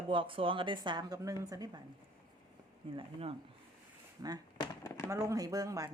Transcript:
บวก 2 ก็ได้ 3 กับ 1 ซะนี่บาดนี้ นี่แหละพี่น้อง มาลงให้เบิ่งบาด